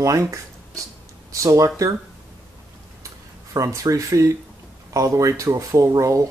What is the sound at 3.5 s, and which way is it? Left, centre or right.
Speech, right.